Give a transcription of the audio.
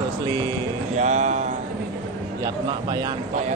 Rusli. Ya. Yatno Pak Yanto.